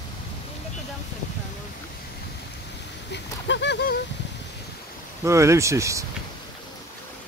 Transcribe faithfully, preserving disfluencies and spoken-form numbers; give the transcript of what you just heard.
Benim de kocam sarı olsun. Böyle bir şey işte.